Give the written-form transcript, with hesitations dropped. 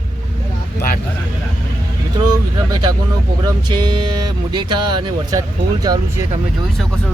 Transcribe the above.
મિત્રો, વિક્રમભાઈ ઠાકોરનો પ્રોગ્રામ છે મુડેઠા અને વરસાદ ફૂલ ચાલુ છે, તમે જોઈ શકો છો.